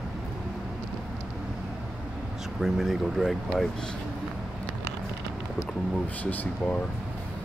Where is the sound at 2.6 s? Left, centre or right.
Centre.